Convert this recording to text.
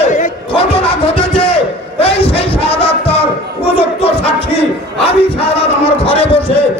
ঘটনা ঘটেছে, এই সেই শাহাদাত তার উপযুক্ত সাক্ষী। আমি শাহাদাত আমার ঘরে বসে।